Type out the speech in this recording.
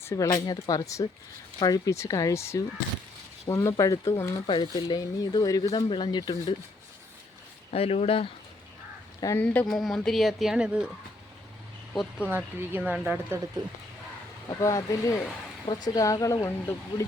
വിളഞ്ഞത് പറിച്ച് പഴുപ്പിച്ച് കഴിച്ചു. ഒന്ന് പഴുത്ത്, ഒന്ന് പഴുത്തില്ല. ഇനി ഇത് ഒരുവിധം വിളഞ്ഞിട്ടുണ്ട്. അതിലൂടെ രണ്ട് മുന്തിരിയാത്തിയാണിത് കൊത്ത് നട്ടിരിക്കുന്നുണ്ട് അടുത്തടുത്ത്. അപ്പോൾ അതിൽ കുറച്ച് കാകളുമുണ്ട്.